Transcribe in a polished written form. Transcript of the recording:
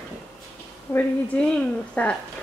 What are you doing with that?